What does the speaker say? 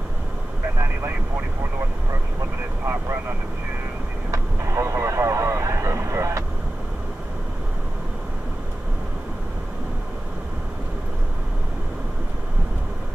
1090 lane, 44 north approach, limited pop run on the 2. 44 pop run, okay.